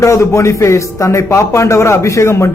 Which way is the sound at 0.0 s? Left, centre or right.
Left.